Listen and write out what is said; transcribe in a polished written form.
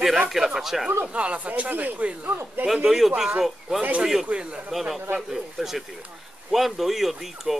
Anche la facciata. No, la facciata è quella. Quando io dico, stai sentire. Quando io dico.